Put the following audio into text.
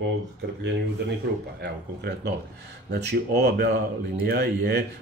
Krpljenju udarnih rupa. Evo, konkretno ovde. Znači, ova bela linija je